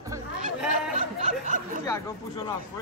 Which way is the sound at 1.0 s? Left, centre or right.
Right.